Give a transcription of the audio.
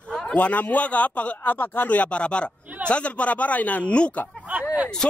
Wanamwaga hapa hapa kando ya barabara. Sasa barabara inanuka. So.